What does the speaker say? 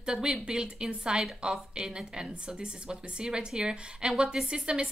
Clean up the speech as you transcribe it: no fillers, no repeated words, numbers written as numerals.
that we built inside of n8n. So this is what we see right here. And what this system is